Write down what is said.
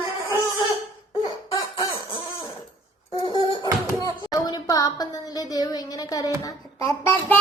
ദേവുന് പാപ്പം തന്നില്ലേ ദേവു എങ്ങനെ കരയണ?